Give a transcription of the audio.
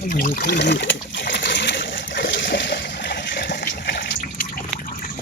Може, поїсти.